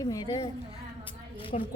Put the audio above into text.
మీద.